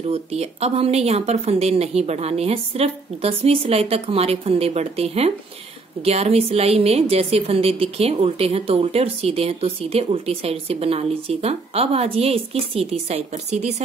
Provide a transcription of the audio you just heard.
शुरू होती है। अब हमने यहाँ पर फंदे नहीं बढ़ाने हैं, सिर्फ 10वीं सिलाई तक हमारे फंदे बढ़ते हैं। 11वीं सिलाई में जैसे फंदे दिखे, उल्टे हैं तो उल्टे और सीधे हैं तो सीधे, उल्टी साइड से बना लीजिएगा। अब आ जाइए इसकी सीधी साइड पर। सीधी साइड।